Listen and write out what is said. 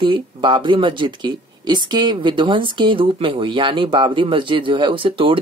थी बाबरी मस्जिद की, इसके विध्वंस के रूप में हुई, यानी बाबरी मस्जिद जो है उसे तोड़।